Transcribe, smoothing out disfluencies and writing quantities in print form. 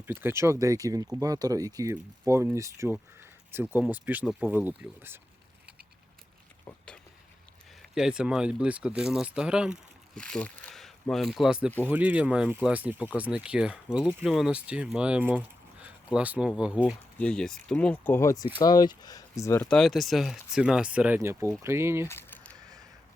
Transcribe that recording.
Під качок, деякі в інкубатор, які повністю цілком успішно повилуплювалися. От. Яйця мають близько 90 грам, тобто маємо класне поголів'я, маємо класні показники вилуплюваності, маємо класну вагу яєць. Тому, кого цікавить, звертайтеся, ціна середня по Україні.